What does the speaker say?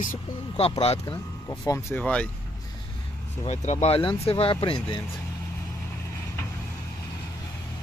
Isso com a prática, né? Conforme você vai trabalhando, você vai aprendendo.